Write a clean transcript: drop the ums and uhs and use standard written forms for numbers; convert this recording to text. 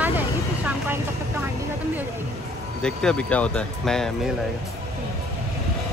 आ जाएगी फिर शाम को आएंगे, तब तक तो हांडी खत्म भी हो जाएगी। देखते हैं अभी क्या होता है, मैं मेल आएगा।